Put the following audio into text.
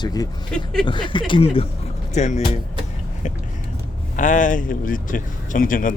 저기 김 국장님. 아이, 우리 정정간.